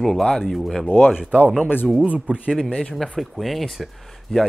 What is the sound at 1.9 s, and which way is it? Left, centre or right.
Speech, right.